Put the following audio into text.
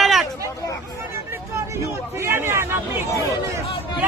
That.